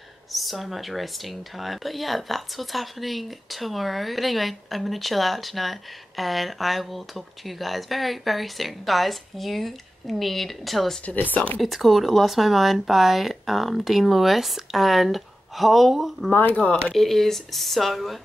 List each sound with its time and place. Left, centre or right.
0.3 s speech: centre
11.1 s speech: left
11.6 s speech: centre
16.9 s speech: centre